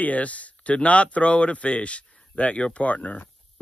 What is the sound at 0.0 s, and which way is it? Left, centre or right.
Speech, left.